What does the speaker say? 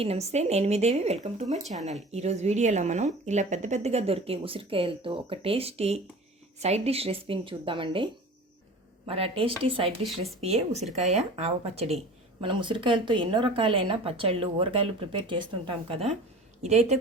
నమస్తే, నేను మీ Devi. Welcome to my channel. ఈరోజు వీడియోలో మనం ఇలా పెద్ద పెద్దగా దొరికే ఉసిరికాయలతో ఒక tasty side dish రెసిపీని చూద్దామండి. మరి ఆ tasty side dish రెసిపీయే ఉసిరికాయ ఆవ పచ్చడి. మనం ఉసిరికాయలతో ఎన్నో రకాలైన పచ్చళ్ళు, ఊరగాయలు ప్రిపేర్ చేస్తుంటాం కదా. ఇదైతే